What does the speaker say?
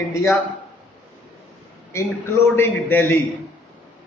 India, including Delhi.